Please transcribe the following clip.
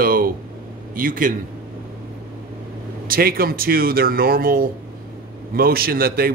So you can take them to their normal motion that they